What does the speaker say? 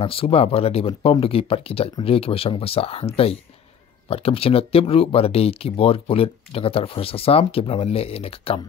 Nang suba ba la dei ban pom da ki pat ki jaitbynriew kiba shong ba sah hangtei. Bad kim shym la tip ruh ba la dei ki bor ki pulit jong ka Task Force Assam kiba la wan leh ïa kane ka kam.